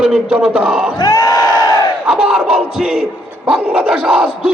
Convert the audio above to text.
প্রেমিক জনতা। আবার বলছি, বাংলাদেশ আজ।